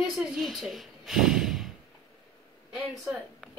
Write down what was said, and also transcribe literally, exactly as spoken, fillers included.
This is YouTube. And so.